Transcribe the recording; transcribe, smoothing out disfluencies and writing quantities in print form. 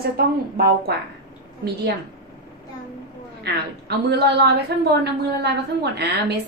จะต้องเบากว่า medium ดังกว่า เอามือลอยๆไปข้างบน เอามือลอยๆไปข้างบนเม